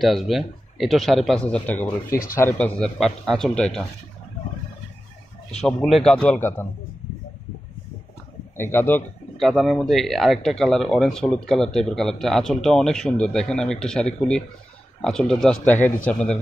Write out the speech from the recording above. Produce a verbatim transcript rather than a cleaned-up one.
আসবে। এটাও সাড়ে পাঁচ হাজার টাকা পড়বে, ফিক্সড সাড়ে পাঁচ হাজার। পাট আঁচলটা এটা সবগুলো গাদোয়াল কাতান। এই গাদোয়াল কাতানের মধ্যে আরেকটা কালার অরেঞ্জ হলুদ কালার টাইপের কালারটা, আঁচলটা অনেক সুন্দর। দেখেন আমি একটা শাড়ি খুলি, আঁচলটা জাস্ট দেখাই দিচ্ছি আপনাদের।